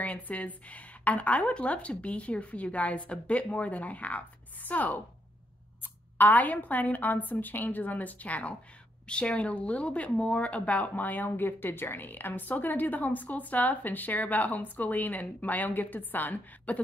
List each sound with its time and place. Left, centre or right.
0.0 s speech: left
6.1 s speech: left